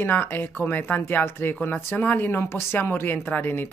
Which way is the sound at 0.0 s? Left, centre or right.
Left.